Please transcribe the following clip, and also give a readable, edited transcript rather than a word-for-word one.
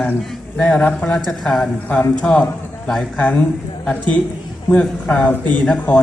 ได้รับพระราชทานความชอบหลายครั้ง อาทิเมื่อคราวตีนคร